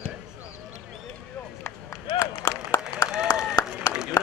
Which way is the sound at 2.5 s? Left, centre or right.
Left.